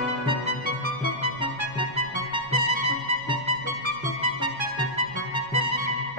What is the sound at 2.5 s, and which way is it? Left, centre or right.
Music, right.